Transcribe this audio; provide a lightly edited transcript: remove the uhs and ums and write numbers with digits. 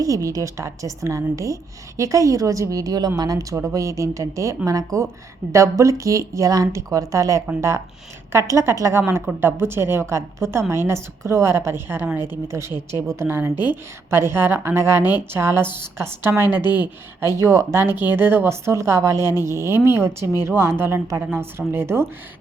ఈ video start చేస్తున్నానండి. ఇక ఈరోజు వీడియోలో మనం చూడబోయేది ఏంటంటే, మనకు డబ్బులకి ఎలాంటి కొరత లేకుండా కట్ల కట్లగా మనకు డబ్బు చేరే ఒక అద్భుతమైన శుక్రవార పరిహారం అనేది మీతో షేర్ చేయబోతున్నానండి. పరిహారం అనగానే చాలా కష్టమైనది, అయ్యో దానికి ఏదేదో వస్తువులు కావాలి అని ఏమీ వచ్చి మీరు ఆందోళన పడనవసరం లేదు.